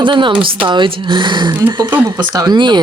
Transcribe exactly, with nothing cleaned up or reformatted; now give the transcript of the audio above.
Надо нам ставить. Ну, попробуй поставити. Ні.